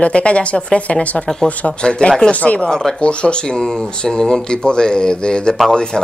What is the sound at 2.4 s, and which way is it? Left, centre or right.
Speech, left.